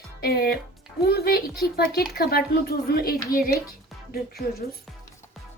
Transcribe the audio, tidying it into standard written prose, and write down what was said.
Un ve 2 paket kabartma tozunu eleyerek döküyoruz.